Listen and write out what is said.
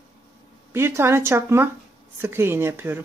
Bir tane çakma sık iğne yapıyorum.